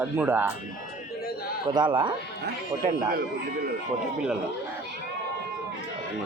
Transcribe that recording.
13 కుదాలా? పొట్టెండా? పొట్టి పిల్లలు.